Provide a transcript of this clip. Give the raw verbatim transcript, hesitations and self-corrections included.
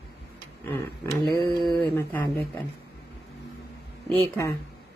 อ่า มาเลยมาทานด้วยกัน นี่ค่ะ